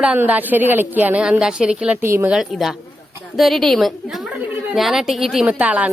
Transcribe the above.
ഇവിടെ അന്താക്ഷരി കളിക്കുകയാണ്. അന്താക്ഷരിക്കുള്ള ടീമുകൾ ഇതാ. ഇതൊരു ടീം, ഞാനാ ഈ ടീമത്തെ ആളാണ്.